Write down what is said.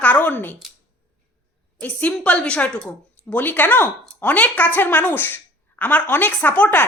কারণ নেই। এই সিম্পল বিষয়টুকু বলি কেন, অনেক কাছের মানুষ, আমার অনেক সাপোর্টার।